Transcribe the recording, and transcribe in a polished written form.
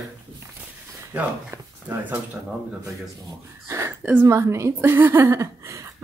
Ja, jetzt habe ich deinen Namen wieder vergessen. Das macht nichts.